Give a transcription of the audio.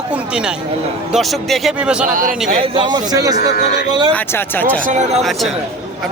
কমতি নাই, দর্শক দেখে বিবেচনা করে নিবে। এই যে আমার ছেলের সাথে কথা বলে। আচ্ছা আচ্ছা আচ্ছা সমস্যা নাই, আমার আচ্ছা। ছেলে।